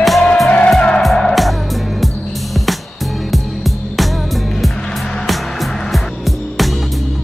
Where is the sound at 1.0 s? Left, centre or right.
Centre.